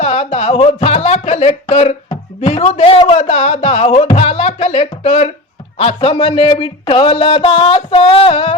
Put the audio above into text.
दादा हो झाला कलेक्टर, बिरुदेव दादा हो झाला कलेक्टर, असं म्हणे विठ्ठल दास.